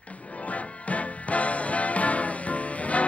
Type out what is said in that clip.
(no speech)